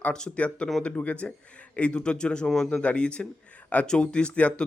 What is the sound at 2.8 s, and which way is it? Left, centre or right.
Speech, left.